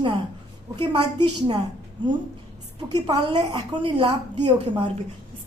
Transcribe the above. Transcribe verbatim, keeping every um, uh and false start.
না, ওকে মার দিস না। হুম, স্পুকি পারলে এখনই লাফ দিয়ে ওকে মারবে।